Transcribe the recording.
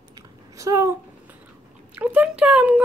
So, I think that I'm